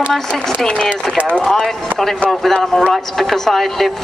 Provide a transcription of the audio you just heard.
Almost 16 years ago, I got involved with animal rights because I lived